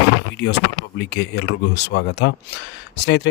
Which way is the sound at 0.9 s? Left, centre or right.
Left.